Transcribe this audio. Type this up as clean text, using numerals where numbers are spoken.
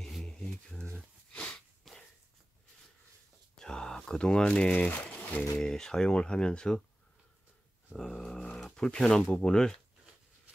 자, 그동안에 사용을 하면서 불편한 부분을